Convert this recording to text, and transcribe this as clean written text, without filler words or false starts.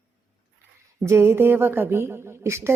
ജയദേവ കവി.